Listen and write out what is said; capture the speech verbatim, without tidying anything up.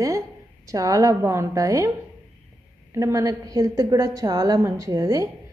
చాలా బాగుంటాయి. అంటే మనకి హెల్త్కి కూడా చాలా మంచిది అది.